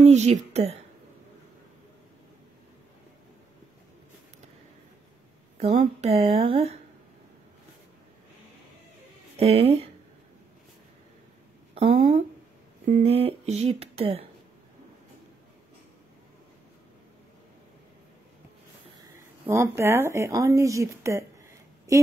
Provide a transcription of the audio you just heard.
Égypte. Grand-père est en Égypte. Grand-père est en Égypte.